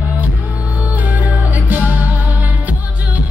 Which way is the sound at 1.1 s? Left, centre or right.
Right.